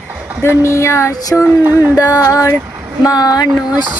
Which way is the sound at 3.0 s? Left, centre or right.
Left.